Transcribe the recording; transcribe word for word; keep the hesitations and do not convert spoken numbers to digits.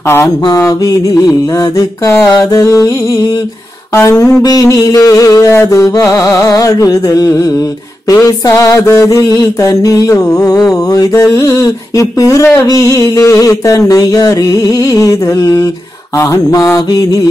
ஆன்மாவினில் அது காதல், அன்பினிலே அது வாழுதல், பேசாததில் தன்னில் ஓய்தல், இப்பிறவியிலே தன்னை அறிதல், ஆன்மாவினில்.